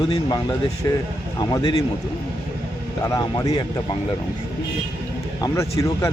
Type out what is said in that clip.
এতদিন বাংলাদেশে আমাদেরই মতো, তারা আমারই একটা বাংলার অংশ। আমরা চিরকাল।